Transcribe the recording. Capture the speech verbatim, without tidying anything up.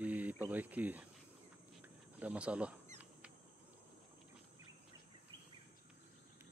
Diperbaiki. Ada masalah.